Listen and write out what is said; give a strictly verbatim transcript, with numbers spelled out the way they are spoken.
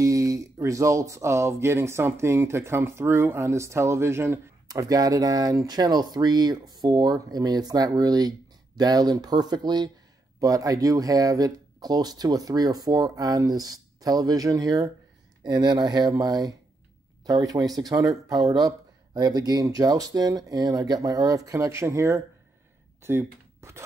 The results of getting something to come through on this television. I've got it on channel three, four. I mean, it's not really dialed in perfectly, but I do have it close to a three or four on this television here. And then I have my Atari twenty-six hundred powered up. I have the game Jousting, and I've got my R F connection here to